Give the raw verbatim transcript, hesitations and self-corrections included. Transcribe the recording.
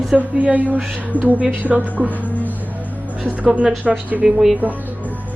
Sofia już dłubie w środku. Wszystko wnętrzności wyjmuje go.